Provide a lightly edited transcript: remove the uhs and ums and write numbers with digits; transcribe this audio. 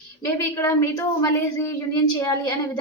Maybe ఇక్కడ మీతో మళ్ళీ రీయూనియన్ చేయాలి అనే విధంగా.